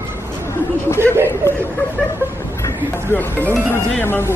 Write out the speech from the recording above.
Отвертка. Ну, на друзей я могу.